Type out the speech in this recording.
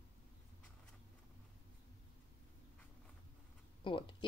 Вот.